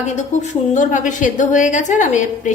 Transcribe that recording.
কিন্তু খুব সুন্দরভাবে সেদ্ধ হয়ে গেছে। আর আমি